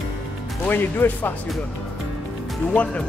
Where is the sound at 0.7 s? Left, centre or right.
Left.